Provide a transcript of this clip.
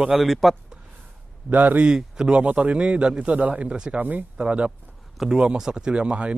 Kali lipat dari kedua motor ini, dan itu adalah impresi kami terhadap kedua monster kecil Yamaha ini.